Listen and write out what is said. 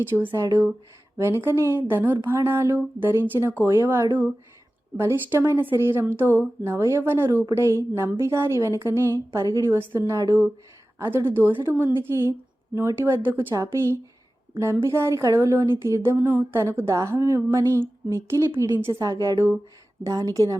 చూశాడు. వెనుకనే ధనుర్బాణాలు ధరించిన కోయవాడు బలిష్టమైన శరీరంతో నవయవ్వన రూపుడై నంబిగారి వెనుకనే పరిగిడి వస్తున్నాడు. అతడు దోసెడు ముందుకి నోటి వద్దకు చాపి నంబిగారి కడవలోని తీర్థమును తనకు దాహం ఇవ్వమని మిక్కిలి పీడించసాగాడు. దానికి.